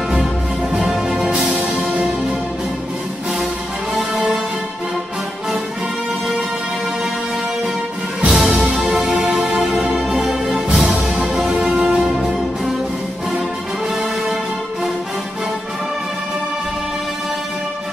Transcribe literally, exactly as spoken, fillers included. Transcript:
(no speech)